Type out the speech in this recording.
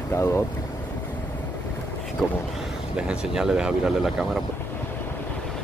Otro. Y como deja enseñarle, deja virarle la cámara.